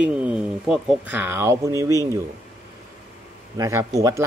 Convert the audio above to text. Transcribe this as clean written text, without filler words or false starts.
่งพวกคกขาวพวกนี้วิ่งอยู่ นะครับกูวัด